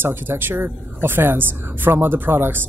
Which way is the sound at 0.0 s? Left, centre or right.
Right.